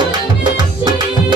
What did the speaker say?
(no speech)